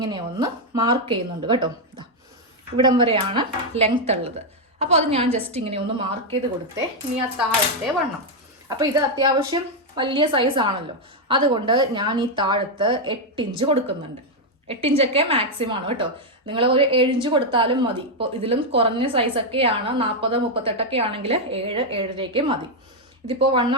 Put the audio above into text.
ഇങ്ങനെ ഒന്ന് മാർക്ക് ചെയ്യുന്നുണ്ട് കേട്ടോ. ഇവിടം വരെയാണ് ലെങ്ത് ഉള്ളത്. അപ്പോൾ അത് ഞാൻ ജസ്റ്റ് ഇങ്ങനെ ഒന്ന് മാർക്ക് ചെയ്ത് കൊടുത്തേ. ഇനി ആ താഴത്തെ വണ്ണം. അപ്പോൾ ഇത് അത്യാവശ്യം വലിയ സൈസ് ആണല്ലോ, അതുകൊണ്ട് ഞാൻ ഈ താഴത്ത് 8 ഇഞ്ച് കൊടുക്കുന്നുണ്ട്. 8 ഇഞ്ചൊക്കെ മാക്സിമം ആണ് കേട്ടോ. നിങ്ങൾ ഒരു 7 ഇഞ്ച് കൊടുത്താലും മതി. ഇപ്പോൾ ഇതിലും കുറഞ്ഞ സൈസൊക്കെയാണ്, 40 38 ആണെങ്കിൽ 7 7.5 മതി. ഇതിപ്പോൾ വണ്ണം.